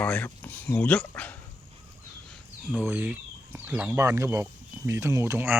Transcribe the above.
ายครับ งูเยอะ โดย หลังบ้านก็บอกมีทั้งงูจงอ